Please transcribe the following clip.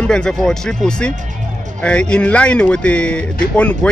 Champions for Triple C, in line with the ongoing.